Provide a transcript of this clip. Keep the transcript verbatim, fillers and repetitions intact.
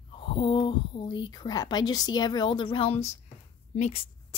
Holy crap. I just see every all the realms mixed.